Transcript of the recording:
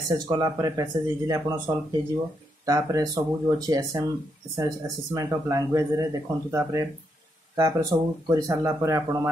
Passage କଲା ପରେ passage easily ଆପଣ ସଲ୍ଭ ହେଇଯିବ। ତାପରେ ସବୁ ଯେଉଁ ଅଛି ଆସେସମେଣ୍ଟ ଅଫ୍ ଲାଙ୍ଗୁଏଜରେ ଦେଖନ୍ତୁ। ତାପରେ ସବୁ କରିସାରିଲା ପରେ ଆପଣ।